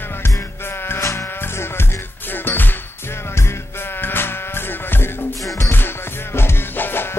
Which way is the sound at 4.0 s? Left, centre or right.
Left.